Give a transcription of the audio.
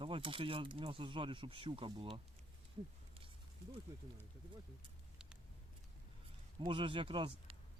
Давай, поки я м'ясо жарю, щоб щука була. Дощ починається, ти бачиш? Може ж якраз.